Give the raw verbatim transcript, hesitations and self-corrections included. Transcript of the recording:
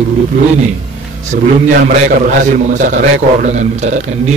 ribu dua puluh ini. Sebelumnya mereka berhasil memecahkan rekor dengan mencatatkan diri.